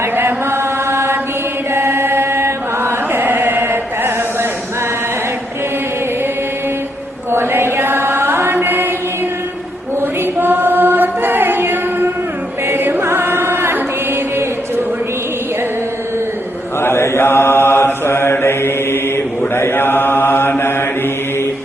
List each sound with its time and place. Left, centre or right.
0.0 s chant: right
7.3 s chant: right
10.0 s chant: right
16.8 s mantra: left